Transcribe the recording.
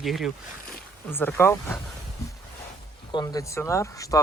Підігрів дзеркал, кондиціонер, штат.